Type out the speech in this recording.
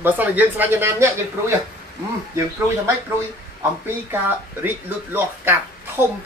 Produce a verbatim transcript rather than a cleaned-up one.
បើសិនជាយើងស្រឡាញ់នរណាម្នាក់យើងព្រួយយើងព្រួយថាម៉េចព្រួយអំពីការរីកលូតលាស់ការធំ។